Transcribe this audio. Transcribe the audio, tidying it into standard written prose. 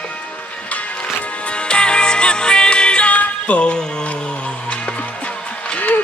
That's what friends are for.